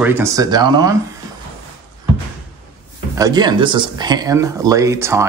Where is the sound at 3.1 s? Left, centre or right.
Centre.